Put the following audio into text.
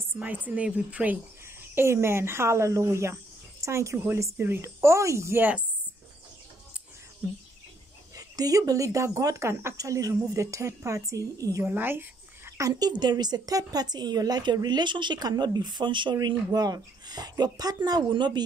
Mighty name we pray. Amen. Hallelujah. Thank you, Holy Spirit. Oh, yes. Do you believe that God can actually remove the third party in your life? And if there is a third party in your life, your relationship cannot be functioning well. Your partner will not be